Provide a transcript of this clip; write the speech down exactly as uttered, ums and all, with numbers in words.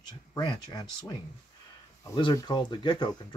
branch and swing. A lizard called the gecko can